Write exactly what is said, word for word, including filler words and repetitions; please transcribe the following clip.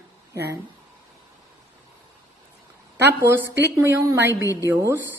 Yan. Tapos, click mo yung My Videos.